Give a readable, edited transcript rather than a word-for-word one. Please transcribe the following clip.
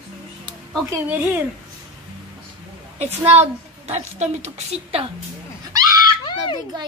Okay, we're here. It's now touch the Mituksita. Now the guy.